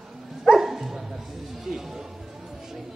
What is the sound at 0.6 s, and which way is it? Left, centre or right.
Dog, centre.